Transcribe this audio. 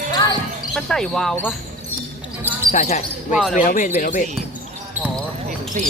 มันใส่วาล์วปะ ใช่ใช่เวทเวทเวทเวท อ๋อ 404